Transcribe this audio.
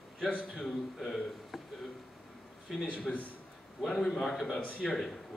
Just to finish with one remark about Syria.